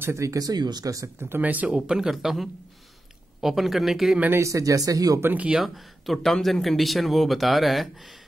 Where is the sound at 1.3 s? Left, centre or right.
Right.